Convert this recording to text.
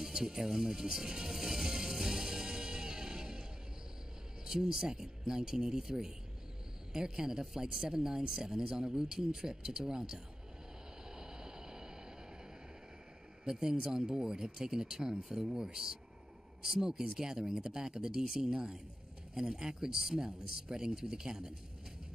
To Air Emergency. June 2nd, 1983. Air Canada Flight 797 is on a routine trip to Toronto. But things on board have taken a turn for the worse. Smoke is gathering at the back of the DC-9, and an acrid smell is spreading through the cabin.